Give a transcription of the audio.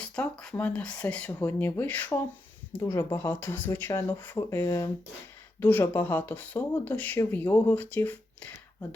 Ось так в мене все сьогодні вийшло. Дуже багато, звичайно, дуже багато солодощів, йогуртів.